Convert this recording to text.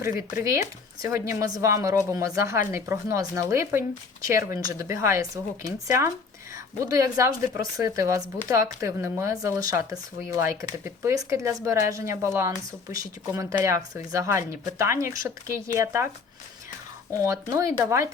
Привіт-привіт! Сьогодні ми з вами робимо загальний прогноз на липень. Червень вже добігає свого кінця. Буду, як завжди, просити вас бути активними, залишати свої лайки та підписки для збереження балансу. Пишіть у коментарях свої загальні питання, якщо такі є, так? От, ну і давайте.